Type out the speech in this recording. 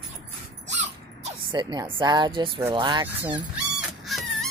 Sitting outside, just relaxing.